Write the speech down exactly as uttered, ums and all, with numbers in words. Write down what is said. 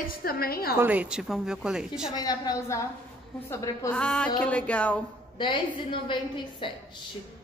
Esse também, ó. Colete, vamos ver o colete. Que também dá pra usar com sobreposição. Ah, que legal. dez e noventa e sete.